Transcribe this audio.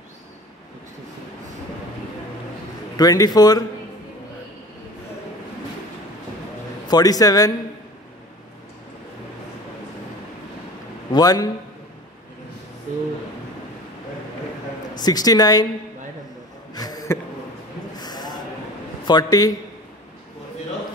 24, 47, 1, 69, 40.